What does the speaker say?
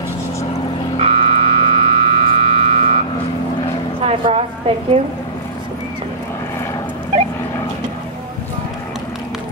Time, Ross, thank you.